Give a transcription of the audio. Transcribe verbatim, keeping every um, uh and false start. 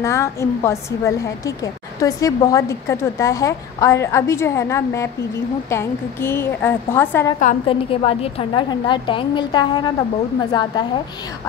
Impossible है, ठीक है। तो इसलिए बहुत दिक्कत होता है। और अभी जो है ना मैं पी रही हूँ टैंग, क्योंकि बहुत सारा काम करने के बाद ये ठंडा ठंडा टैंग मिलता है ना तो बहुत मज़ा आता है।